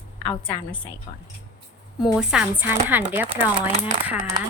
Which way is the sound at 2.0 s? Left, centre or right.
Centre.